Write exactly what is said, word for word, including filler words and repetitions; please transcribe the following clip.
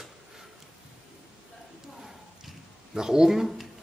Nach oben.